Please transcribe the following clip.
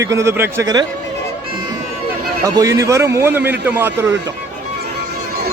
പ്രേക്ഷകരെ. അപ്പോൾ ഇനി വെറും 3 മിനിറ്റ് മാത്രമേ കേട്ടോ.